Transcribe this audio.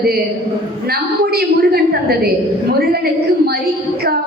நம்முடைய முருகன் தந்தது. முருகனுக்கு மரிக்கா.